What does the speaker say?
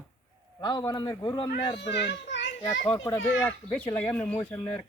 লাভবান আপনার গরু আপনার ধরুন এক খড় কটা এক বেশি লাগে আপনার মহিষ আপনার।